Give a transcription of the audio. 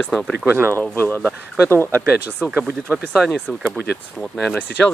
Прикольного было, да. Поэтому, опять же, ссылка будет в описании, ссылка будет, вот, наверное, сейчас.